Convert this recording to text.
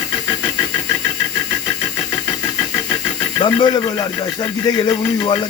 Ben böyle böyle arkadaşlar gide gele bunu yuvarlak.